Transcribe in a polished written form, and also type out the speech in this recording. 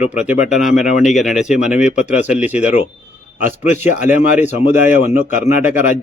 ಪ್ರತಿಭಟನಾ ಮೆರವಣಿಗೆ ನಡೆಸಿ ಮನವಿ ಪತ್ರ ಸಲ್ಲಿಸಿದರು. ಅಸ್ಪೃಶ್ಯ ಅಲೆಮಾರಿ ಸಮುದಾಯವನ್ನು ಕರ್ನಾಟಕ ರಾಜ್ಯ.